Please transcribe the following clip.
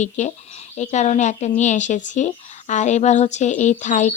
দিকে, এই কারণে একটা নিয়ে এসেছি। আর এবার হচ্ছে এই থাই।